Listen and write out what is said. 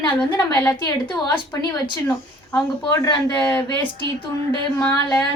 நாள் வந்து நம்ம எல்லாத்தையும் எடுத்து வாஷ் பண்ணி வச்சிடணும். அவங்க போடுற அந்த வேஷ்டி, துண்டு, மாலை,